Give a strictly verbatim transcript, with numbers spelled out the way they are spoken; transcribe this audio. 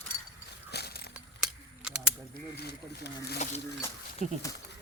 ആൾക്കാർക്ക് പഠിക്കാൻ.